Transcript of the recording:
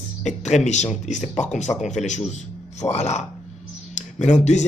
est très méchante et c'est pas comme ça qu'on fait les choses. Voilà. Maintenant, deuxième.